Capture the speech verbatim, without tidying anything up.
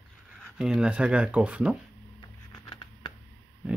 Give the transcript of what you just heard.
En la saga K O F, ¿no?